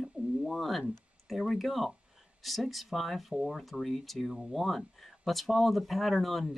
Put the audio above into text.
1. There we go. 6, 5, 4, 3, 2, 1. Let's follow the pattern on